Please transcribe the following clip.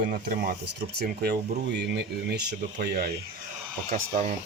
Повинна тримати. Струбцинку я уберу і нижче допаяю. Поки ставимо.